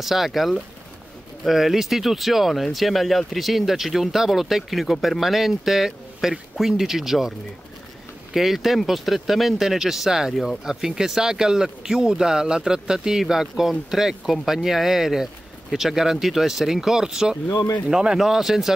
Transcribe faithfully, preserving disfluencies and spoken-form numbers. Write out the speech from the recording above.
Sacal, eh, l'istituzione insieme agli altri sindaci di un tavolo tecnico permanente per quindici giorni, che è il tempo strettamente necessario affinché Sacal chiuda la trattativa con tre compagnie aeree che ci ha garantito essere in corso. Il nome? Il nome? No, senza